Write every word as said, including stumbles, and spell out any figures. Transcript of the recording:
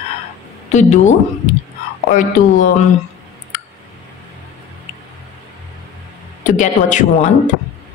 To do or to um, to get what you want.